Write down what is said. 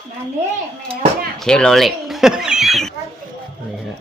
มานี่แมวเนี่ย เชฟโรเล็ก นี่ฮะ